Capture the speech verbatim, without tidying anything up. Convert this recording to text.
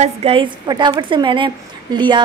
बस गाइस फटाफट से मैंने लिया।